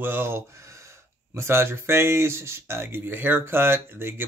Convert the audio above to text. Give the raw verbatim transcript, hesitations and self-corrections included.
Will massage your face, uh, give you a haircut. They give